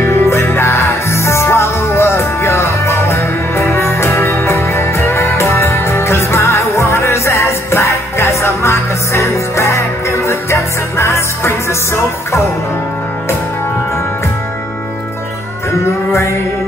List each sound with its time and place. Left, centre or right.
0.0 s music: left
16.1 s music: left